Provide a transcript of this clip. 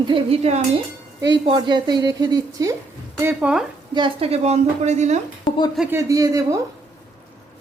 গ্রেভিটা আমি এই পর্যায়েতেই রেখে দিচ্ছি। এরপর গ্যাসটাকে বন্ধ করে দিলাম। উপর থেকে দিয়ে দেব।